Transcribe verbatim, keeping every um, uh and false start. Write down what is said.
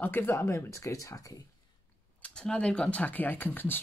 I'll give that a moment to go tacky. So now they've gone tacky, I can construct.